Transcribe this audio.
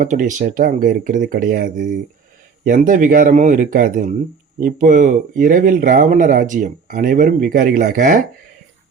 காமத்துடைய சேட்டை அங்கே இருக்கிறது கிடையாது. எந்த விகாரமும் இருக்காது. இப்போ இரவில் ராவண ராஜ்யம், அனைவரும் விகாரிகளாக.